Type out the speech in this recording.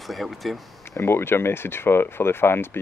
Help the team. And what would your message for the fans be?